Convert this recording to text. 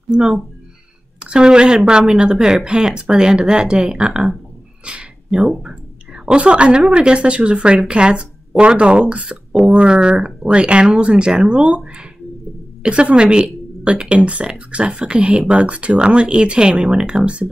No. Somebody would have brought me another pair of pants by the end of that day. Uh-uh. Nope. Also, I never would have guessed that she was afraid of cats or dogs or like animals in general. Except for maybe like insects, because I fucking hate bugs too. I'm like E-Tammy when it comes to